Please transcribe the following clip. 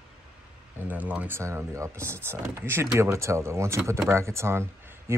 And then long side on the opposite side. You should be able to tell though, once you put the brackets on.